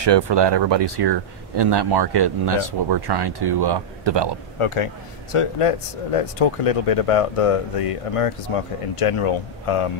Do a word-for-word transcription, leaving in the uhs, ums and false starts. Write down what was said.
Show for that. Everybody's here in that market, and that's Yeah. what we're trying to uh, develop. Okay, so let's let's talk a little bit about the the Americas market in general. Um,